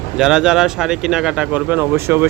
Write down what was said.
যারা যারা শাড়ি কেনাকাটা করবেন অবশ্যই।